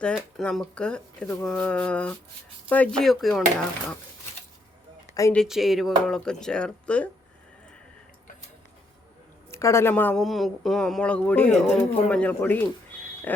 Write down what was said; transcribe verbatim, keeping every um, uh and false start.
നമുക്ക് ഇത് ബജിയൊക്കെ ഉണ്ടാക്കാം. അതിന്റെ ചേരുവകളൊക്കെ ചേർത്ത് കടലമാവും മുളക് പൊടിയും ഉപ്പും മഞ്ഞൾപ്പൊടിയും.